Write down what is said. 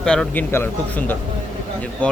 Parrot green colour, খুব সুন্দর। যে।